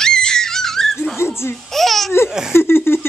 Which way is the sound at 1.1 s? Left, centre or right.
Left.